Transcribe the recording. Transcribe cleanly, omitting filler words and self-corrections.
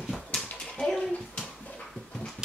Haley.